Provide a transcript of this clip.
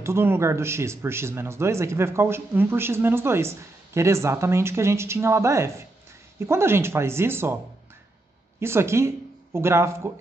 Tudo no lugar do x por x menos 2, aqui vai ficar o 1 por x menos 2, que era exatamente o que a gente tinha lá da f. E quando a gente faz isso, ó, isso aqui, o gráfico.